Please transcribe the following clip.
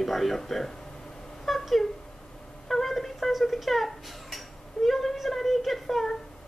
Anybody up there. Fuck you. I'd rather be friends with the cat. And the only reason I didn't get far.